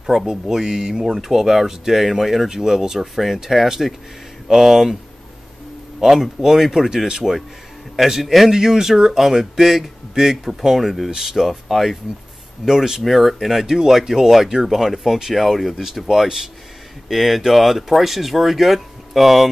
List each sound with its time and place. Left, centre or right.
0.0 s speech: centre
5.9 s speech: centre
7.9 s speech: centre